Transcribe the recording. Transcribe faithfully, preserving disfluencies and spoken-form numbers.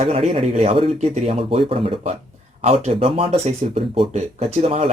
சக நடிகர் நடிகைகளை அவர்களுக்கே தெரியாமல் புகைப்படம் எடுப்பார். அவற்றை பிரம்மாண்ட சைஸில் பிரிண்ட் போட்டு கச்சிதமாக.